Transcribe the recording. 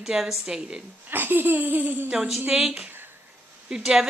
Devastated. Don't you think? You're devastated.